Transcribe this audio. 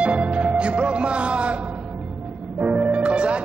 You broke my heart, 'cause I